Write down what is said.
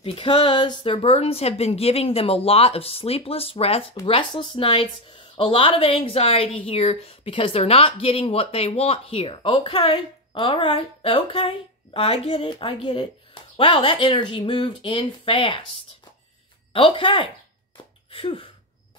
Because their burdens have been giving them a lot of sleepless, restless nights, a lot of anxiety here because they're not getting what they want here. Okay, all right, okay. I get it, I get it. Wow, that energy moved in fast. Okay. Whew.